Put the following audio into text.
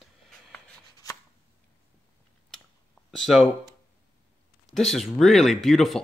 So this is really beautiful